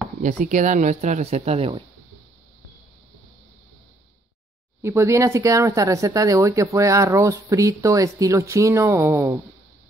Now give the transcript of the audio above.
Y así queda nuestra receta de hoy. Y pues bien, así queda nuestra receta de hoy, que fue arroz frito estilo chino o